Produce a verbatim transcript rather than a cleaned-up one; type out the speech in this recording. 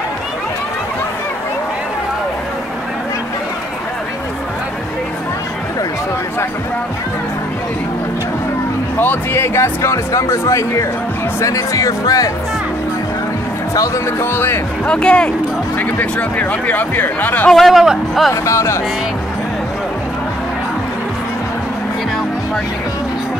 Call D A Gascon, his number's right here. Send it to your friends. Tell them to call in. Okay. Take a picture up here, up here, up here. Not us. Oh, wait, wait, wait. Oh. Not about us. You know, marching.